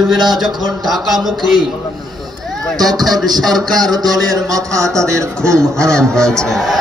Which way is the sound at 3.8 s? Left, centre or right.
Right.